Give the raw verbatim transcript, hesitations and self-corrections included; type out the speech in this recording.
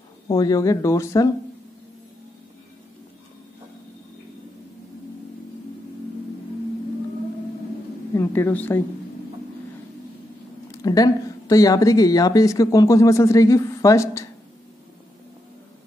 और ये हो गया डोर्सल इंटेरोसाई। डन। तो यहाँ पे देखिए, यहाँ पे इसके कौन कौन सी मसल्स रहेगी, फर्स्ट।